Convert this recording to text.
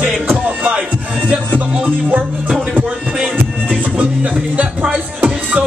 Game called life. Death is the only work opponent worth playing. Is you willing to pay that price? If so,